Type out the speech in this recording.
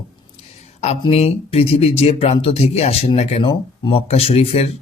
আপনি পৃথিবীর যে প্রান্ত থেকে আসেন না কেন, মক্কা শরীফের।